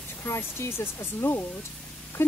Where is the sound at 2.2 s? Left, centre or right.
Left.